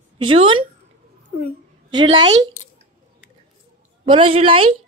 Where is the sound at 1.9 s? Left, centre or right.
Centre.